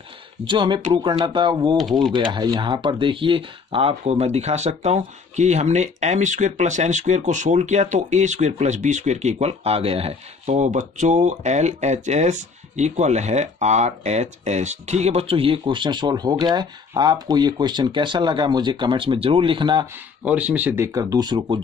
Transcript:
जो हमें प्रूव करना था वो हो गया है। यहाँ पर देखिए आपको मैं दिखा सकता हूँ कि हमने m square plus n square को सोल्व किया तो a square plus b square के इक्वल आ गया है। तो बच्चों LHS equal है RHS। ठीक है बच्चों, ये क्वेश्चन सोल्व हो गया है। आपको ये क्वेश्चन कैसा लगा मुझे कमेंट्स में ज़रूर लिखना और इसमें से देखकर दूसरों को।